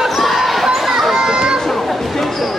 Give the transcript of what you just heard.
Intentional.